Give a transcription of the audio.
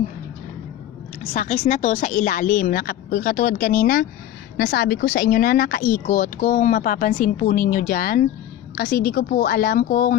Sakis na to sa ilalim. Katulad kanina, nasabi ko sa inyo na nakaikot. Kung mapapansin po ninyo dyan. Kasi di ko po alam kung